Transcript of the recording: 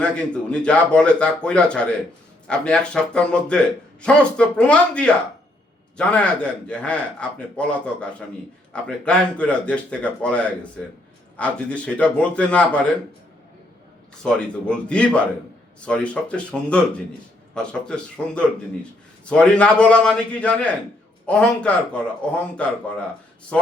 না, কিন্তু উনি যা বলে তা কইরা ছাড়ে। আপনি এক সপ্তাহের মধ্যে সমস্ত প্রমাণ দিয়া জানায়া দেন যে হ্যাঁ, আপনি পলাতক আসামি, আপনি ক্রাইম কইরা দেশ থেকে পলায়া গেছেন। আর যদি সেটা বলতে না পারেন, সরি তো বলতেই পারেন। সরি সবচেয়ে সুন্দর জিনিস, আর সবচেয়ে সুন্দর জিনিস। সরি না বলা মানে কি জানেন? অহংকার করা, অহংকার করা।